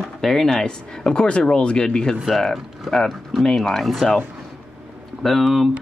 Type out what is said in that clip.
Very nice. Of course it rolls good because it's a mainline, so boom.